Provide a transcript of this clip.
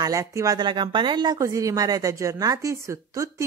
Attivate la campanella così rimarrete aggiornati su tutti.